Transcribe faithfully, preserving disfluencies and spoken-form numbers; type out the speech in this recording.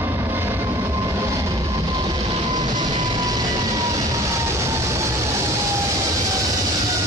(no speech)